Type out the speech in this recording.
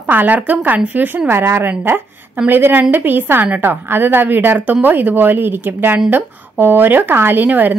പലർക്കും കൺഫ്യൂഷൻ വരാറുണ്ട്. നമ്മളിത് രണ്ട് പീസാണ് കേട്ടോ. അത് ദാ വിടർത്തുമ്പോൾ ഇതുപോലെ ഇരിക്കും. രണ്ടും ഓരോ കാലിന് വരുന്ന.